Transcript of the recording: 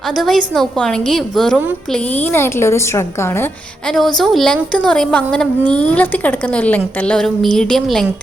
Otherwise നോക്കുവാണെങ്കിൽ വെറും plain ആയിട്ടുള്ളൊരു ഷ്രഗാണ്. And also length എന്ന് പറയുമ്പോൾ അങ്ങനെ നീളത്തിൽ കിടക്കുന്ന ഒരു ലെങ്ത് അല്ല, ഒരു മീഡിയം ലെങ്ത്.